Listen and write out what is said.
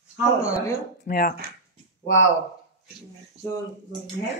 Hammer, ne? Ja. Wow. So ein Hemd.